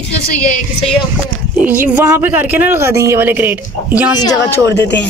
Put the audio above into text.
सही है कि सही है। ये वहाँ पे करके ना लगा दें ये वाले क्रेट, यहाँ से जगह छोड़ देते हैं।